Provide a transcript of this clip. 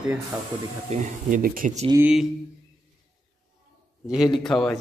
आपको दिखाते हैं। ये देखें जी, ये लिखा हुआ है।